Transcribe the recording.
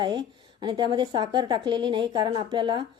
आहे आणि त्यामध्ये साखर टाकलेली नाही, कारण आपल्याला.